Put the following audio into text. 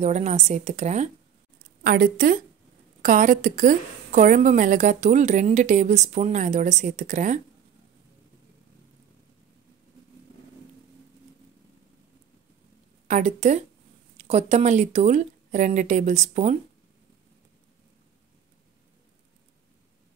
இதோட நான் சேர்த்துக்கிறேன். அடுத்து காரத்துக்கு குழம்பு மிளகாத்தூள் 2 டேபிள் ஸ்பூன் நான் இதோட சேர்த்துக்கிறேன். அடுத்து கொத்தமல்லி தூள் 2 டேபிள் ஸ்பூன்.